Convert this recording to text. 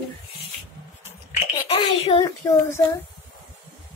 I show you closer.